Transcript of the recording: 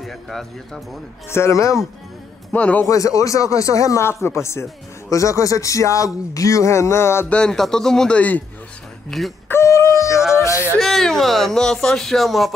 E a casa já tá bom, né? Sério mesmo? Mano, vamos conhecer. Hoje você vai conhecer o Renato, meu parceiro. Hoje você vai conhecer o Thiago, o Gui, o Renan, a Dani, tá todo mundo aí. Meu sonho. Gui... Caralho, cheio, mano. Nossa, achamos, rapaziada.